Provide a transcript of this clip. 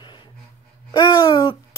Okay.